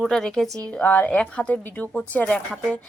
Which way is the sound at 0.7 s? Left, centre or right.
Centre.